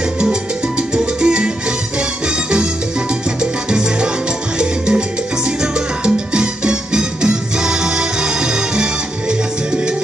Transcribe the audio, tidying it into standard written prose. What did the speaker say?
¿Por quién? Así nada más.